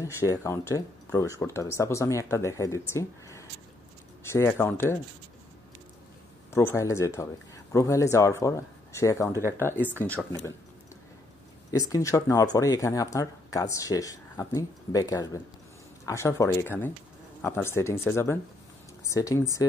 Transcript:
সেই অ্যাকাউন্টে প্রবেশ করতে হবে। সাপোজ আমি একটা দেখাই দিচ্ছি, সেই অ্যাকাউন্টে প্রোফাইলে যেতে হবে। প্রোফাইলে যাওয়ার পর সেই অ্যাকাউন্টের একটা স্ক্রিনশট নেবেন। স্ক্রিনশট নেওয়ার পরে এখানে আপনার কাজ শেষ, আপনি ব্যাকে আসবেন। আসার পরে এখানে আপনার সেটিংসে যাবেন। সেটিংসে